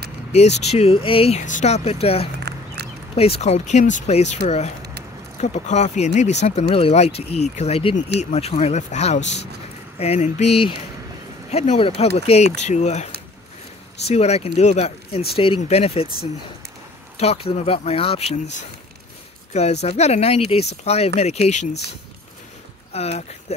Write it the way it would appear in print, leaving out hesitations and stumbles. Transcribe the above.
Is to A, stop at a place called Kim's Place for a cup of coffee and maybe something really light to eat, because I didn't eat much when I left the house. And then B, heading over to Public Aid to see what I can do about instating benefits and talk to them about my options, because I've got a 90-day supply of medications that